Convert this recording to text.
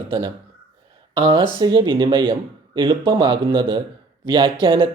ആശയവിനിമയം എളുപ്പമാകുന്നത് വ്യാഖ്യാന.